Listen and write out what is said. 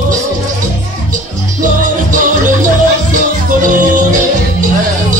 Flores con hermosos colores.